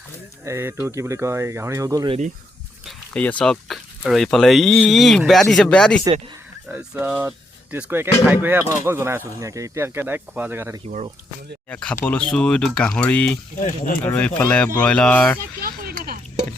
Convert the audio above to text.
এইটো কি বুলি কয়, গাহৰি হৈ গ'ল ৰেডি। এইয়া চাওক। আৰু এইফালে ই বেয়া দিছে, বেয়া দিছে। তাৰপিছত টেষ্ট কৰি একে খাই কৰিহে আপোনালোকক জনাই আছোঁ ধুনীয়াকৈ। এতিয়া একে ডাইৰেক্ট খোৱা জেগাতে দেখিব। আৰু এয়া খাব লৈছোঁ, এইটো গাহৰি আৰু এইফালে ব্ৰইলাৰ।